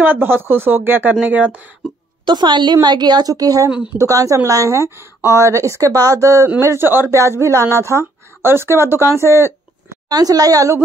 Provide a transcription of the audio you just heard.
बाद बहुत खुश हो गया करने के बाद। तो फाइनली मैगी आ चुकी है, दुकान से हम लाए हैं। और इसके बाद मिर्च और प्याज भी लाना था। और उसके बाद दुकान से लाई आलू।